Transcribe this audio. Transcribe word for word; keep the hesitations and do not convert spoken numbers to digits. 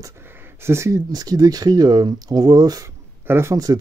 C'est ce qui décrit euh, en voix off à la fin de cette